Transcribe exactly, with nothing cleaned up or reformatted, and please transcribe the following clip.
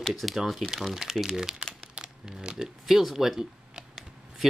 It's a Donkey Kong figure. Uh, it feels what.